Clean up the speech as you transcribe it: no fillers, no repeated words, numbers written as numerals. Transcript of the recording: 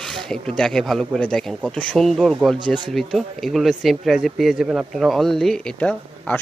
একটু দেখে ভালো করে দেখেন কত সুন্দর গর্জিয়াসের ভিতর। এগুলো সেম প্রাইসে পেয়ে যাবেন আপনারা অনলি এটা।